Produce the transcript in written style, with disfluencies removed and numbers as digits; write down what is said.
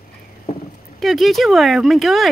How cute you are. Oh my god.